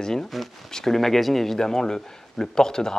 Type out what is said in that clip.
Puisque le magazine, évidemment, le porte-drapeau.